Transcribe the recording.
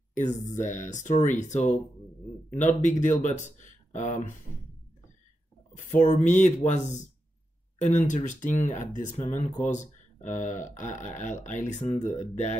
His story. So not big deal, but for me it was uninteresting at this moment because I listened that.